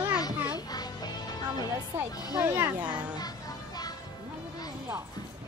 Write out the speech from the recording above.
他们在晒太阳。你看这边也有。